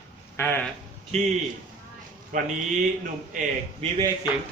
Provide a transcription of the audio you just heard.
ที่ วันนี้หนุ่มเอกวิเวกเสียง